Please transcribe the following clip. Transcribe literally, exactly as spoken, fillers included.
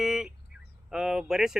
अ, बरेच.